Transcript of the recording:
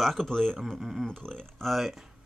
I could play it. I'm gonna play it. Alright.